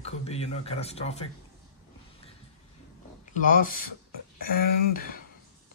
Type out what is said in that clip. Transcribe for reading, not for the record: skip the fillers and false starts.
Could be, catastrophic loss. And.